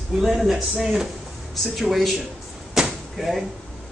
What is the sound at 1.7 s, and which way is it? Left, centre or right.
Speech, centre.